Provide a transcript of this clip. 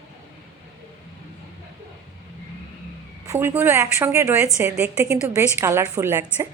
ফুলগুলো একসঙ্গে রয়েছে, দেখতে কিন্তু বেশ কালারফুল লাগছে।